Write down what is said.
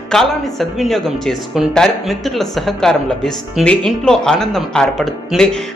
కాలాన్ని సద్వినియోగం చేసుకుంటారు. మిత్రుల సహకారం లభిస్తుంది. ఇంట్లో ఆనందం ఏర్పడుతుంది.